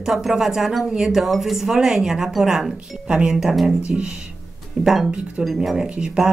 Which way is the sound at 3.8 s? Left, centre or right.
Centre.